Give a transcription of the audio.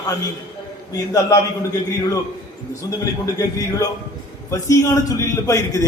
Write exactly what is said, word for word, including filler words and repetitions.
ஆமீன். எந்த அல்லாஹ்வை கொண்டு கேட்கிறீர்களோ, எந்த சொந்தங்களை கொண்டு கேட்கிறீர்களோ, வசீகான சொல்லில்லப்பா இருக்குது.